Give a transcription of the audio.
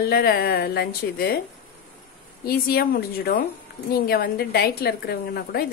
நல்ல லஞ்ச் இது, ஈஸியாக முடிஞ்சிடும். நீங்கள் வந்து டயட்டில் இருக்கிறவங்கன்னா கூட.